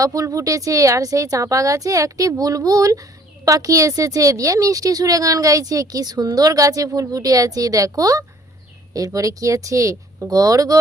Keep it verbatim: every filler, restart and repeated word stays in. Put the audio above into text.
ফুল ফুটেছে, আর সেই চাঁপা গাছে একটি বুলবুল পাখি এসেছে, দিয়ে মিষ্টি সুরে গান গাইছে। কি সুন্দর গাছে ফুল ফুটে আছে দেখো। এরপরে কি আছে? গড়।